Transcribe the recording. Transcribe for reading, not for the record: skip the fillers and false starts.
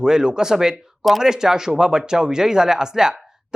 धुळे लोकसभेत काँग्रेसच्या शोभा बच्चाव विजयी झाल्या असल्या.